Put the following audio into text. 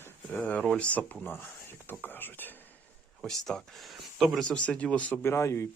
Роль сапуна, як то кажуть. Ось так. Добре, це все діло собираю і.